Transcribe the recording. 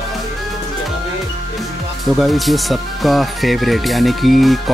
तो गाइस ये सबका फेवरेट यानी कि।